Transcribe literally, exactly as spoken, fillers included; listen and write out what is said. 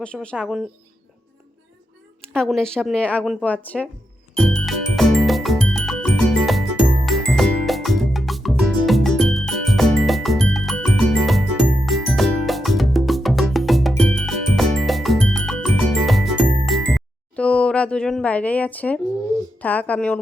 বসে বসে আগুন আগুনের সামনে আগুন পোয়াচ্ছে। তো ওরা দুজন বাইরেই আছে, থাক আমি ওর।